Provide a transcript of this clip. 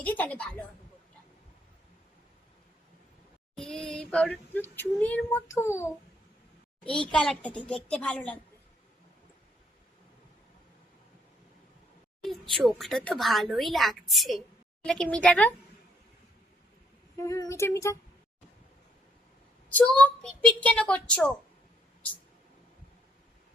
দিই, তাহলে ভালো হবে বোর্ডটা। এই পাউডারটা চুনের মতো, এই কালারটাতে দেখতে ভালো লাগবে। এই চোখটা তো ভালোই লাগছে। কি মিটা? মিটা মিটা। চোখ পিট পিট কেন করছো?